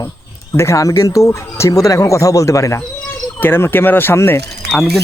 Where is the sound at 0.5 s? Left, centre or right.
Left.